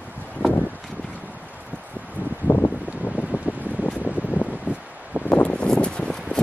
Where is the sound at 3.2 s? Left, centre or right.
Left.